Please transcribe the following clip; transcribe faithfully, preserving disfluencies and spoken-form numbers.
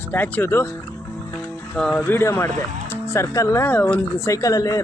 ಸ್ಟ್ಯಾಚ್ಯೂದು video ಮಾಡಿದೆ. ಸರ್ಕಲ್ನ ಒಂದು ಸೈಕಲಲ್ಲಿ.